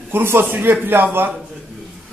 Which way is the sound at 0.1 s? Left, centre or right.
Right.